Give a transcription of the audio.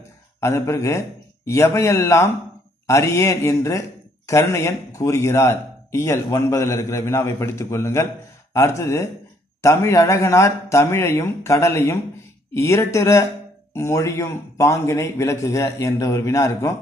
அதன் பிறகு எவையெல்லாம் அறியேன் என்று கருணையன் கூறுகிறார். இயல் 9 இருக்கிற வினாவை படித்துக் கொள்ளுங்கள். அடுத்தது தமிழழகனார் தமிழையும் கடலையும் இரட்டுற மொழியும் பாங்கினை விளக்குக என்ற ஒரு வினா இருக்கும்.